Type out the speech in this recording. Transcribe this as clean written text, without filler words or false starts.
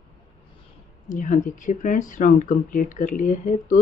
यहाँ देखिए friends, round complete कर लिया है। तो